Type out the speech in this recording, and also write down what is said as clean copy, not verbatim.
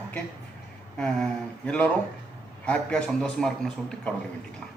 Okay, எல்லோரும் ஹாப்பியாக சந்தோஷமாக இருக்கணும்னு சொல்லிட்டு கடவுளை வேண்டிக்கலாம்.